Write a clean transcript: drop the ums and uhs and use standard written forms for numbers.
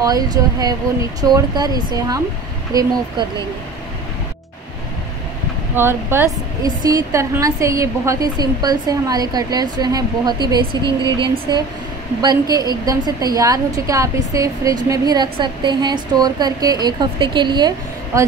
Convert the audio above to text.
Oil जो है वो निचोड़ कर इसे हम रिमूव कर लेंगे। और बस इसी तरह से ये बहुत ही सिंपल से हमारे कटलेट्स जो हैं बहुत ही बेसिक इंग्रेडिएंट्स से बन के एकदम से तैयार हो चुके हैं। आप इसे फ्रिज में भी रख सकते हैं स्टोर करके एक हफ्ते के लिए। और